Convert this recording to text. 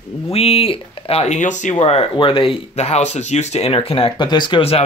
You'll see where the houses used to interconnect, but this goes out.